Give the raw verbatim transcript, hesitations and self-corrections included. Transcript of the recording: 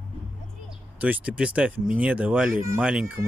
То есть ты представь, мне давали маленькому.